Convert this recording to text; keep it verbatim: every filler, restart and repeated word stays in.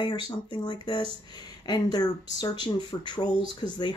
Or something like this, and they're searching for trolls because they